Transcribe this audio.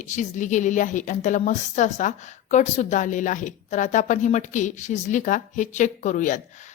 शिजली गेलेली आहे आणि त्याला मस्त असा कटसुद्धा आलेला आहे. तर आता आपण ही मटकी शिजली का हे चेक करूयात.